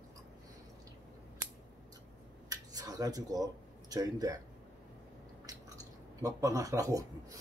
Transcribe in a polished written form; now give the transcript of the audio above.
사가지고 저인데 먹방하라고.